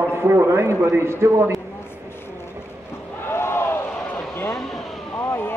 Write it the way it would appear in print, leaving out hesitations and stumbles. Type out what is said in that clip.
14, but he's still on. That's for sure. Again? Oh, yeah.